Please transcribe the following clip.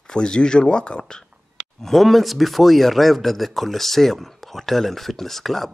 for his usual workout. Moments before he arrived at the Colosseum Hotel and Fitness Club,